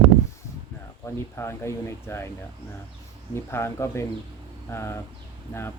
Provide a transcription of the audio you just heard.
นะเพราะนิพพานก็อยู่ในใจเนี่ยนะนิพพานก็เป็น นะ